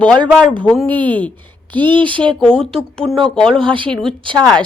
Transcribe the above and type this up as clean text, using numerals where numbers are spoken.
বলবার ভঙ্গি, কি সে কৌতুকপূর্ণ কলহাসির উচ্ছ্বাস!